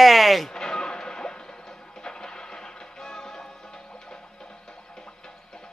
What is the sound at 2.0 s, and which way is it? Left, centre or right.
Music, centre.